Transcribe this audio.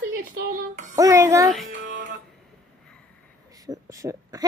Geçti oğlum? Oh my God. Şu.